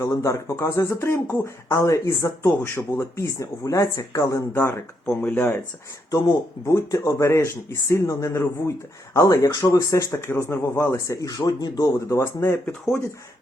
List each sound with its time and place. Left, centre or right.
0.0 s speech: left
3.3 s speech: left
5.0 s speech: centre
6.7 s speech: left
11.9 s speech: left